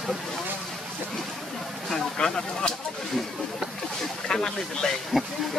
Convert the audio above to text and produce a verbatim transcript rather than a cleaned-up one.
ខាងបានលឺសលេង។